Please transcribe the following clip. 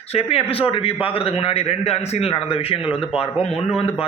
So எப்பயும் episode review பார்க்கறதுக்கு முன்னாடி ரெண்டு அன்சீனில் நடந்த விஷயங்கள் வந்து பார்ப்போம். ஒன்று வந்து